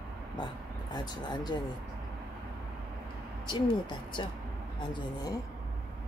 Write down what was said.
막 아주 완전히 찝니다. 쪄. 완전히.